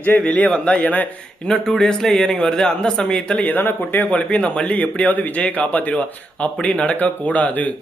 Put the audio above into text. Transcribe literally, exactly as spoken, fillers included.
விஜய் வெளியே வந்தா, ஏன்னா இன்னும் டூ டேஸ்ல இயரிங் வருது. அந்த சமயத்தில் எதனா குட்டையை குழப்பி இந்த மல்லி எப்படியாவது விஜயை காப்பாத்திடுவா. அப்படி நடக்க கூடாது.